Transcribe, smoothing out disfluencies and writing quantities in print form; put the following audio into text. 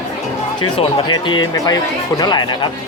ชื่อโซนประเทศที่ไม่ค่อยคุ้นเท่าไหร่นะครับ